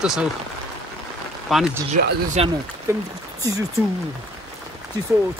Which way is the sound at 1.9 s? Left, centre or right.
Right.